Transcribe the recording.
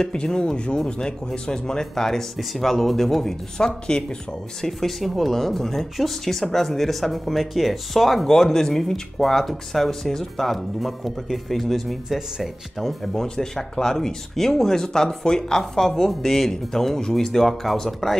Pedindo juros, né, correções monetárias desse valor devolvido. Só que, pessoal, isso aí foi se enrolando, né? Justiça brasileira sabe como é que é. Só agora, em 2024, que saiu esse resultado de uma compra que ele fez em 2017. Então, é bom a gente deixar claro isso. E o resultado foi a favor dele. Então, o juiz deu a causa para